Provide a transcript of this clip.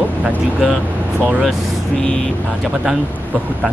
Dan juga Forestry, Jabatan Perhutanan.